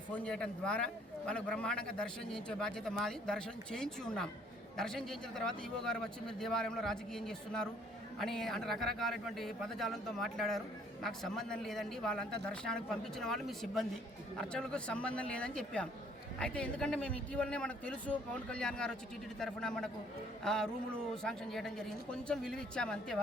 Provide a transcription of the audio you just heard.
Phone చేయడం ద్వారా వాళ్ళకు బ్రహ్మాండంగా దర్శనం చేయించే బాధ్యత మాది. దర్శనం చేయించి ఉన్నాం. దర్శనం చేయించిన తర్వాత ఈవో గారు వచ్చి మీరు దేవాలయంలో రాజకీయం చేస్తున్నారు అని అంటే రకరకాలైనటువంటి పదజాలంతో మాట్లాడారు. మాకు సంబంధం లేదండి, వాళ్ళంతా దర్శనానికి పంపించిన వాళ్ళు మీ సిబ్బంది, అర్చకులకు సంబంధం లేదని చెప్పాం. అయితే ఎందుకంటే మేము ఇటీవలనే మనకు తెలుసు, పవన్ కళ్యాణ్ గారు వచ్చి టీటీడీ తరఫున మనకు రూములు శాంక్షన్ చేయడం జరిగింది. కొంచెం విలువ ఇచ్చాము అంతే.